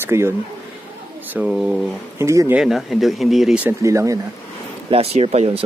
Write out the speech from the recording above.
Ko yun. So, hindi yun ngayon ha. Hindi recently lang yun ha. Last year pa yun. So,